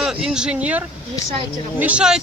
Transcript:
Инженер. Мешаете.